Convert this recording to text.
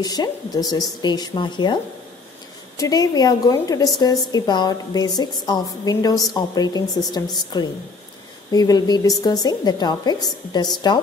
This is Reshma here. Today we are going to discuss about basics of Windows operating system screen. We will be discussing the topics desktop,